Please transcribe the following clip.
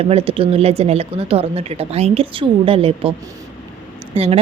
വെളുത്തിട്ടൊന്നുമില്ല, ജനലൊക്കെ ഒന്ന് തുറന്നിട്ടിട്ടോ. ഭയങ്കര ചൂടല്ലേ ഇപ്പോൾ. ഞങ്ങളുടെ.